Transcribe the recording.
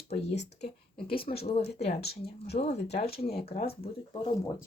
Поїздки, якісь, можливо, відрядження. Можливо, відрядження якраз будуть по роботі.